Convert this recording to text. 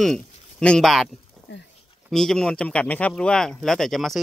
1 บาท มีจำนวนจำกัดไหมครับ หรือว่าแล้วแต่จะมาซื้อ